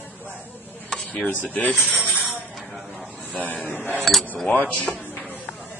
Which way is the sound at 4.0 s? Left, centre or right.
Centre.